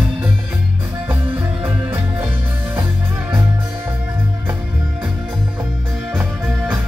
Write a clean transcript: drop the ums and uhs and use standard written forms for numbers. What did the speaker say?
(no speech)